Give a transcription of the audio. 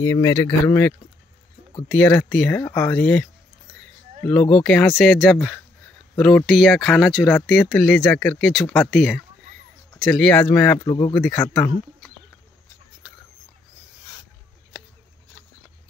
ये मेरे घर में कुतिया रहती है और ये लोगों के यहाँ से जब रोटी या खाना चुराती है तो ले जा कर के छुपाती है। चलिए आज मैं आप लोगों को दिखाता हूँ।